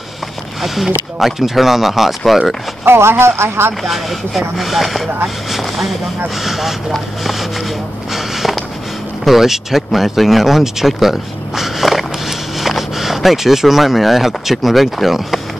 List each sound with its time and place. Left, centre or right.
0.6 s speech: centre
2.8 s speech: right
3.8 s speech: centre
8.1 s a sound: centre
9.2 s speech: centre